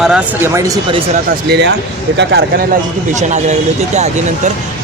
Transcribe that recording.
सुमारास MIDC परिसरात असलेल्या एका कारखान्याला जी भीषण आग लागली होती, त्या आगीनंतर.